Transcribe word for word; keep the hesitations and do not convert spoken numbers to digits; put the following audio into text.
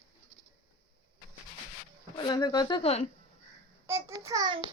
বললাম তো কতক্ষণ? ততক্ষণ।